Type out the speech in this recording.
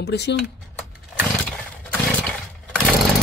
Compresión.